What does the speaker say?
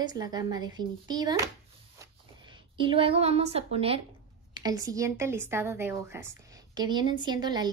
La gama definitiva. Y luego vamos a poner el siguiente listado de hojas, que vienen siendo la